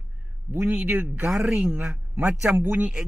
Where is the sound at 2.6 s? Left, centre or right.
Right.